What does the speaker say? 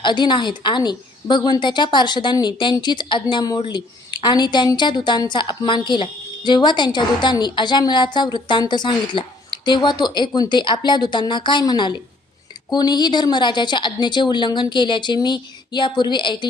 अधीन आहेत आणि भगवंताच्या पार्षदांनी त्यांचीच आज्ञा मोडली आणि त्यांच्या दूतांचा अपमान केला. जेव्हा त्यांच्या दूतांनी अजामिळाचा वृत्तांत सांगितला, तेव्हा तो ऐकून ते आपल्या दूतांना काय म्हणाले? कोणीही धर्मराजाच्या आज्ञेचे उल्लंघन केल्याचे मी यापूर्वी ऐकले.